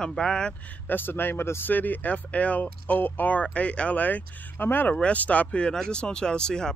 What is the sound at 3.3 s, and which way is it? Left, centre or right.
Speech, left.